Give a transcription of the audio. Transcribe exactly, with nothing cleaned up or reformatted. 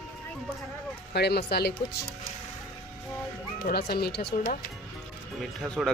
खड़े मसाले कुछ, थोड़ा सा मीठा सोडा। मीठा सोडा।